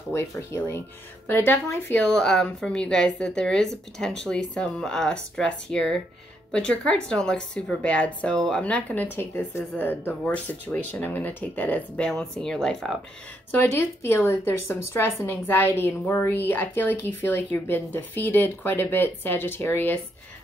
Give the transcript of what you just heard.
Away for healing. But I definitely feel from you guys that there is potentially some stress here. But your cards don't look super bad, so I'm not going to take this as a divorce situation. I'm going to take that as balancing your life out. So I do feel that there's some stress and anxiety and worry. I feel like you feel like you've been defeated quite a bit, Sagittarius.